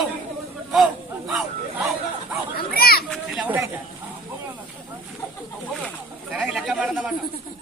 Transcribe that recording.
ಸರಿಯಾಗಿ ಲೆಕ್ಕ ಮಾಡೋಣ.